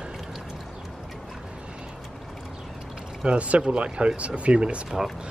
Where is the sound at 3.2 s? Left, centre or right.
Right.